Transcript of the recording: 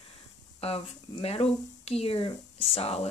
of Metal Gear Solid.